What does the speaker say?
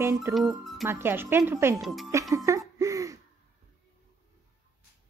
Pentru machiaj, pentru.